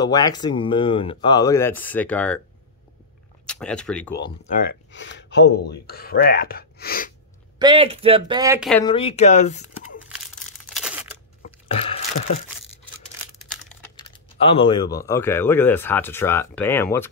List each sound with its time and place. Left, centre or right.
0.0 s speech: centre
3.4 s speech: centre
4.5 s speech: left
7.5 s speech: centre
8.8 s speech: centre
10.0 s tearing: centre
11.4 s a sound: left
13.7 s speech: centre